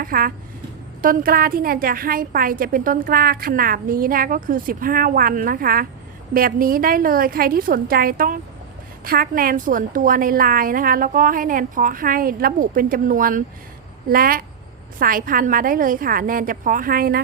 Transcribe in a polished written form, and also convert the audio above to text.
นะคะ ต้นกล้าที่แนนจะให้ไปจะเป็นต้นกล้าขนาดนี้นะคะก็คือ 15 วันนะคะ แบบนี้ได้เลยใครที่สนใจต้อง ทักแนนส่วนตัวในไลน์นะคะ แล้วก็ให้แนนเพาะให้ระบุเป็นจำนวน และ สายพันธุ์มาได้เลยค่ะ แนนจะเพาะให้นะ